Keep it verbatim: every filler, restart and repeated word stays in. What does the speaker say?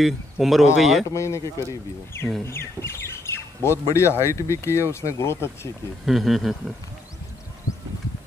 उम्र हो गई है, आठ महीने के करीब ही है। बहुत बढ़िया हाइट भी की है उसने, ग्रोथ अच्छी की है। हम्म, हम्म, हम्म।